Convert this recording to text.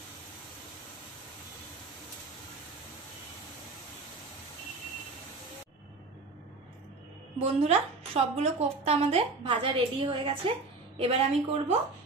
বন্ধুরা, সবগুলো কোপ্তা আমাদের ভাজা রেডি হয়ে গেছে। এবার আমি করব।